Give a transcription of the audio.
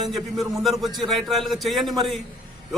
అని చెప్పి మీరు ముందరకు వచ్చి రైట్ రాయలుగా చేయండి. మరి.